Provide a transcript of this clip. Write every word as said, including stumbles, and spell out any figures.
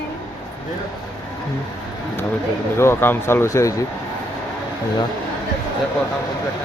હવે તો તમે જો, કામ ચાલુ છે હજી. એકવાર કામ કમ્પ્લીટ.